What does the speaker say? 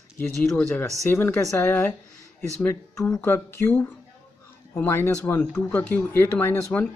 ये 0 हो जाएगा। 7 कैसे आया है, इसमें 2 का क्यूब और -1, 2 का क्यूब 8 -1।